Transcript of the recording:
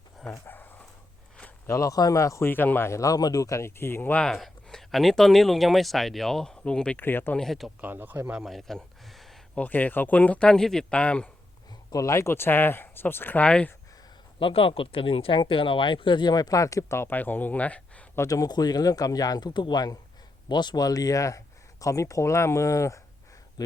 ฮะ เดี๋ยวเราค่อยมาคุยกันใหม่แล้วมาดูกันอีกทีว่า อันนี้ต้นนี้ลุงยังไม่ใส่เดี๋ยวลุงไปเคลียร์ต้นนี้ให้จบก่อนแล้วค่อยมาใหม่กัน โอเค ขอบคุณทุกท่านที่ติดตาม กดไลค์กดแชร์ Subscribe แล้วก็กดกระดิ่งแจ้งเตือนเอาไว้เพื่อที่จะไม่พลาดคลิปต่อไปของลุงนะ เราจะมาคุยกันเรื่องกำยานทุกๆวัน Boswellia Commiphora myrrh.